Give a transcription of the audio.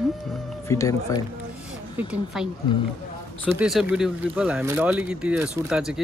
Fit and fine. Fit and fine. So त्यही छ beautiful people, हामीले अलिकति सुर्ता चाहिँ के।